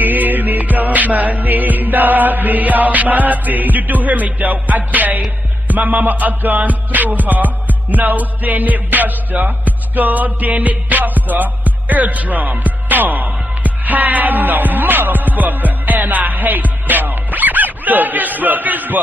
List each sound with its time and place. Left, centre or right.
0.0 s music: right